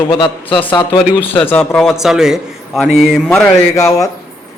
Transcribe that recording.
सोबत आजचा सातवा दिवसाचा प्रवास चालू आहे आणि मराळे गावात.